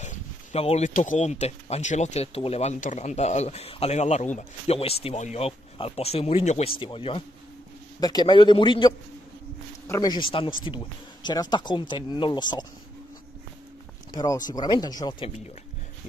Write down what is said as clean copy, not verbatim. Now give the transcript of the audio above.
Io avevo detto Conte, Ancelotti ha detto voleva tornare a allenare la Roma. Io questi voglio, al posto di Mourinho questi voglio, eh. Perché meglio di Mourinho per me ci stanno sti due. Cioè in realtà Conte non lo so, però sicuramente Ancelotti è migliore.